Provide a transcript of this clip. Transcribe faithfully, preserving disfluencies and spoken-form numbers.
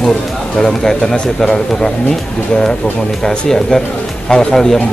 Dalam kaitannya silaturahmi juga komunikasi agar hal-hal yang